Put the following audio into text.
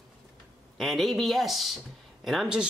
And ABS. And I'm just